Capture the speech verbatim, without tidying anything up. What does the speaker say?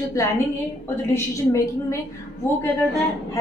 जो प्लानिंग है और जो डिसीजन मेकिंग में वो क्या करता है?